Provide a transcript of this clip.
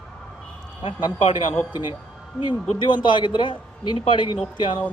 ನನ್ನ ಪಾಡಿಗೆ ನಾನು ಹೋಗ್ತೀನಿ. ನೀನು ಬುದ್ಧಿವಂತ ಆಗಿದ್ದರೆ ನಿನ್ನ ಪಾಡಿಗೆ ನೀನು ಹೋಗ್ತೀಯ ಅನ್ನೋ.